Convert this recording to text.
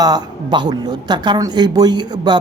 বাহুল্য। তার কারণ এই বই বা।